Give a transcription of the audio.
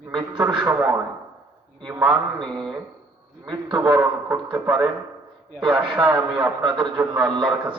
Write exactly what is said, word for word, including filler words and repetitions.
মৃত্যুর সময় ঈমান নিয়ে মৃত্যুবরণ করতে পারেন, এ আশায় আমি আপনাদের জন্য আল্লাহর কাছে।